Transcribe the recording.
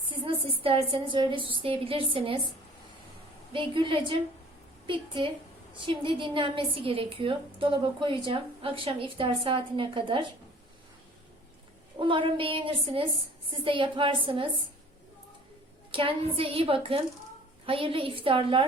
Siz nasıl isterseniz öyle süsleyebilirsiniz. Ve güllacım bitti. Şimdi dinlenmesi gerekiyor. Dolaba koyacağım. Akşam iftar saatine kadar. Umarım beğenirsiniz. Siz de yaparsınız. Kendinize iyi bakın. Hayırlı iftarlar.